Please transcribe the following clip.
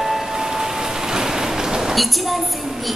1番線に。